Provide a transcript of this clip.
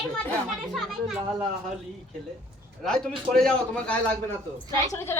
লালা হালি খেলে। রায়, তুমি সরে যাও, তোমার গায়ে লাগবে না তো। রাই, সরে যা।